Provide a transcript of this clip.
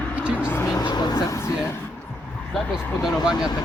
Chcieć zmienić koncepcję zagospodarowania tego.